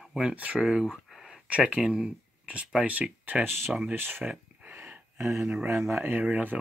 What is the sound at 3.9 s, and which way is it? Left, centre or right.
Speech, right.